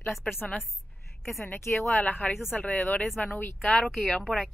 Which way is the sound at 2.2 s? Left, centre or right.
Left.